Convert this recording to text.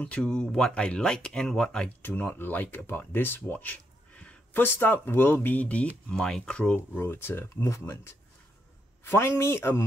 To what I like and what I do not like about this watch. First up will be the microrotor movement. Find me a